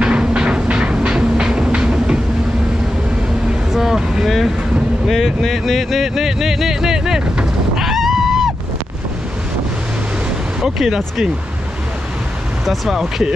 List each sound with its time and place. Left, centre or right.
0.0 s a sound: centre
3.7 s vehicle: centre
5.0 s music: centre
7.8 s a sound: centre
10.6 s speech: centre
12.6 s speech: centre